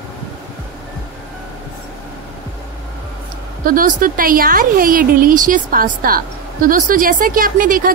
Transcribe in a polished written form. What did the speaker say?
तो दोस्तों तैयार है ये डिलीशियस पास्ता। तो दोस्तों जैसा कि आपने देखा।